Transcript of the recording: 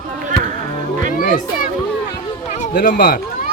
Miss. 2 নম্বর।